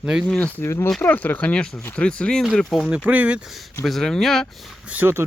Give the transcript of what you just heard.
На відмінності від мототрактора, звісно ж, три циліндри, повний привід, без ремня, все тут.